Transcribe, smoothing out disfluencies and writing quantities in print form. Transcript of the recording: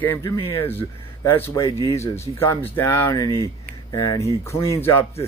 Came to me as that's the way Jesus. He comes down and he cleans up the